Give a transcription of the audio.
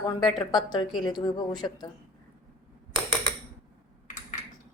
आपण बॅटर पातळ केले, तुम्ही बघू शकता.